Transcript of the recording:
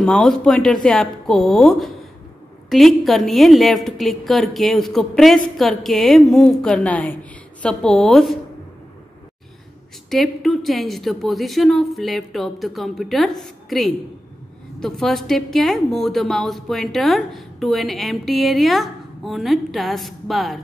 Mouse pointer से आपको click करनी है, लेफ्ट क्लिक करके उसको प्रेस करके मूव करना है। Suppose step to change the position of left of the computer screen. तो फर्स्ट स्टेप क्या है? Move the mouse pointer to an empty area on a task bar.